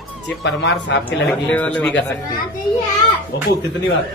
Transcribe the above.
ये परमार साहब के लड़के हैं, कुछ भी कर सकते हैं। ओहो, कितनी बार।